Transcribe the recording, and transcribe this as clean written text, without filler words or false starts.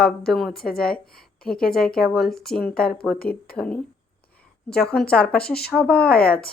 শব্দ মুছে যায়, থেকে যায় কেবল চিন্তার প্রতিধ্বনি। যখন চারপাশে সবাই আছে।